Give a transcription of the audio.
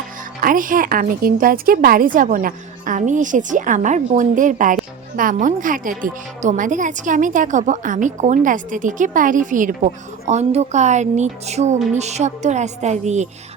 আর হ্যাঁ, আমি কিন্তু আজকে বাড়ি যাব না, আমি এসেছি আমার বোনদের বাড়ি বামনঘাটাতে। তোমাদের আজকে আমি দেখাবো আমি কোন রাস্তা থেকে বাড়ি ফিরবো। অন্ধকার, নিচ্ছুম, নিঃশব্দ রাস্তা দিয়ে।